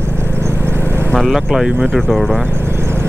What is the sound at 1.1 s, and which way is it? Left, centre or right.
Speech, centre.